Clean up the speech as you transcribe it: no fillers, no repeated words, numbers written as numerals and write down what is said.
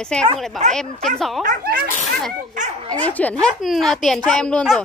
Xe không lại bảo em chém gió. Này, anh ấy chuyển hết tiền cho em luôn rồi.